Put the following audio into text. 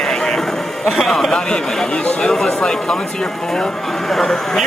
No, not even. He'll just like come into your pool.